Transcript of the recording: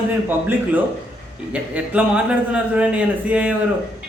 పబ్లిక్లో ఎట్లా మాట్లాడుతున్నారు చూడండి. ఈయన సిఐ ఎవరు?